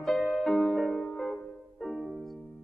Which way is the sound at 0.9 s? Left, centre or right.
Centre.